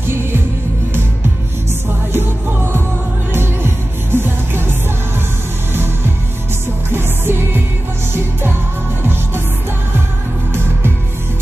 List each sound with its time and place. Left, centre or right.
2.1 s music: right
6.9 s music: right